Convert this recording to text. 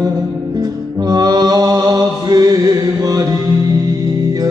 Ave Maria.